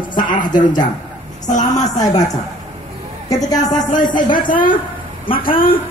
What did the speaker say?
Searah jarum jam. Selama saya baca. Ketika saya selesai baca, maka